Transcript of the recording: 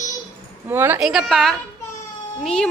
மொள எங்கப்பா நீயும்?